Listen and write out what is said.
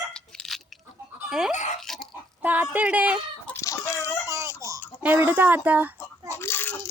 ഏ, താത്ത എവിടെ? എവിടെ താത്ത?